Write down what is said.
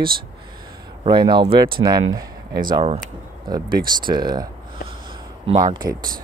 Right now, Vietnam is our biggest market.